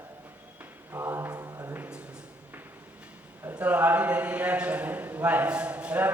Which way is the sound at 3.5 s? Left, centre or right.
Right.